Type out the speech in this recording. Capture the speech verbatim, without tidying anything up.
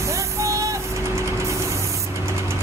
Back off!